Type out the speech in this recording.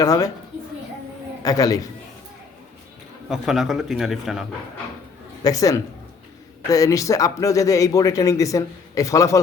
হবে এক আলিফ। অক্ষ না করলে তিন আলিফ টানা হবে। দেখছেন? তো নিশ্চয় আপনিও যদি এই বোর্ডে ট্রেনিং দিচ্ছেন, এই ফলাফল।